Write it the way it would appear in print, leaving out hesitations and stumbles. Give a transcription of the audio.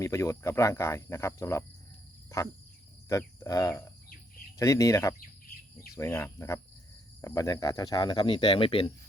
มีประโยชน์กับร่างกายนะครับสำหรับ ผัก ชนิดนี้นะครับ สวยงามนะครับ กับบรรยากาศเช้าๆนะครับ นี่แตงไม่เป็น